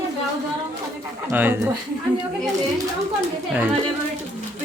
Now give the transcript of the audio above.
এই যে। এই।